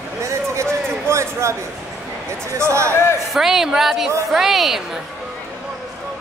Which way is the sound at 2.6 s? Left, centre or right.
Right.